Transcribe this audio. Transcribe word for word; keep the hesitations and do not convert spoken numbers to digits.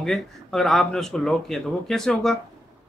अगर आपने उसको लॉक किया तो वो कैसे होगा।